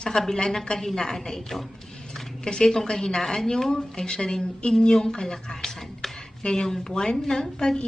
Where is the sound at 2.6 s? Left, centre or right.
Centre.